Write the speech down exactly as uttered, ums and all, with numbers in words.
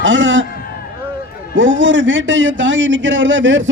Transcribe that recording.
ஆனா ஒவ்வொரு வீட்டையும் தாங்கி நிக்கிறவர் தான் வேர்.